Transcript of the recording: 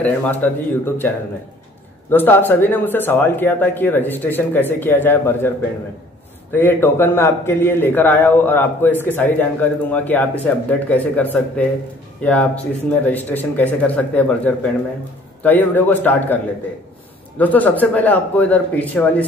Trend master ji YouTube channel में। दोस्तों, आप सभी ने मुझसे सवाल किया था कि रजिस्ट्रेशन कैसे किया जाए बर्जर पेंट में, तो ये टोकन मैं आपके लिए लेकर आया हूँ और आपको इसकी सारी जानकारी दूंगा कि आप इसे अपडेट कैसे कर सकते हैं या आप इसमें रजिस्ट्रेशन कैसे कर सकते हैं बर्जर पेंट में। तो आइए वीडियो को स्टार्ट कर लेते हैं। दोस्तों, सबसे पहले आपको इधर पीछे वाली